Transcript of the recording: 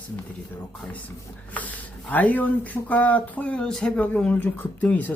말씀드리도록 하겠습니다. 아이온큐가 토요일 새벽에 오늘 좀 급등이 있었.